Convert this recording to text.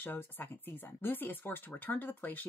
Show's second season. Lucy is forced to return to the place she